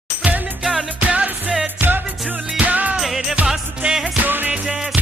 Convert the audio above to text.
प्रेमिका ने प्यार से जो भी छू लिया, तेरे वास्ते है सोने जैसे।